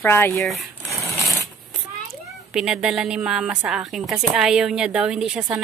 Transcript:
Fryer. Pinadala ni Mama sa akin kasi ayaw niya daw, hindi siya sanay.